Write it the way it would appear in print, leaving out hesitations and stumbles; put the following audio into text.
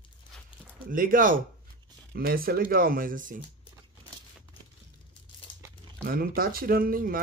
Legal. Messi é legal, mas assim, nós não tá tirando Neymar.